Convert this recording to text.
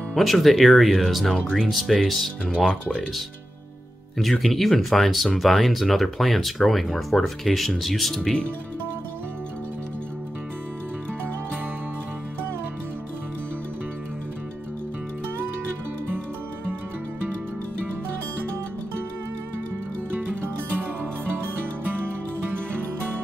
Much of the area is now green space and walkways, and you can even find some vines and other plants growing where fortifications used to be.